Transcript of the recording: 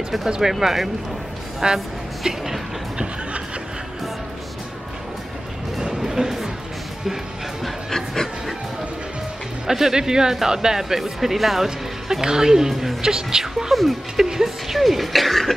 It's because we're in Rome. I don't know if you heard that on there, but it was pretty loud. A guy just trumped in the street.